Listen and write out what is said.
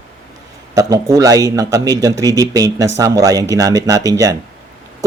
Tatlong kulay ng Chameleon 3D paint ng Samurai ang ginamit natin dyan.